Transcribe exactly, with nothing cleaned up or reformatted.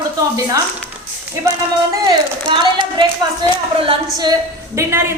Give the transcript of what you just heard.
கொடுத்தோம் அப்படின்னா, இப்போ நம்ம வந்து காலையில் பிரேக்ஃபாஸ்ட்டு, அப்புறம் லஞ்சு, டின்னர்.